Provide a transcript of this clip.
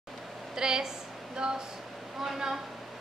3, 2, 1.